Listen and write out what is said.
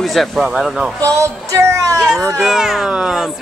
Who's that from? I don't know. Bull Durham. Bull Durham.